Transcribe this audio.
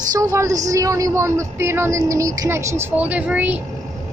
So far, this is the only one we've been on in the new Connections 4 livery.